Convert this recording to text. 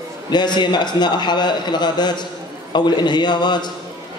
لا سيما أثناء حرائق الغابات أو الانهيارات.